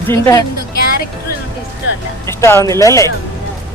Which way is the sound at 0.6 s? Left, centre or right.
Left.